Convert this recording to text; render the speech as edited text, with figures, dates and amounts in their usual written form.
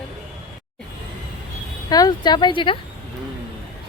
हा, चहा पाहिजे का?